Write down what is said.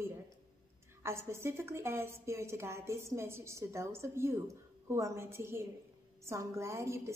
Leader. I specifically asked Spirit to guide this message to those of you who are meant to hear it. So I'm glad you've